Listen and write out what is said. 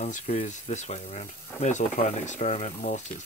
Unscrews this way around. May as well try an experiment whilst it's